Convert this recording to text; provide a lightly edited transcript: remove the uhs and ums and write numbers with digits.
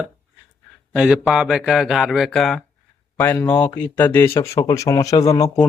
এই যে পা বেঁকা, ঘাড় বেঁকা, পায়ের নখ ইত্যাদি এসব সকল সমস্যার জন্য কোন।